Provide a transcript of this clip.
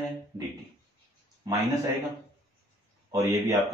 है dt, minus आएगा और ये भी आपका।